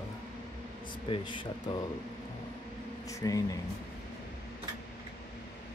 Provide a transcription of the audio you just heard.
Space Shuttle training.